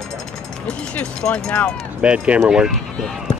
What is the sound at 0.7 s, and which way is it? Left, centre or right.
Speech, centre.